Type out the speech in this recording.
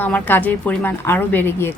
আমার কাজের পরিমাণ আরও বেড়ে গিয়েছে।